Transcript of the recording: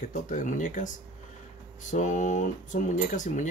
Paquetote de muñecas. Son muñecas y muñecas.